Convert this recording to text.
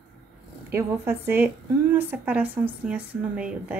Eu vou fazer uma separaçãozinha assim no meio.